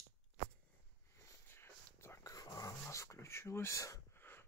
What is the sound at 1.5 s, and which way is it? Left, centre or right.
Whispering, left.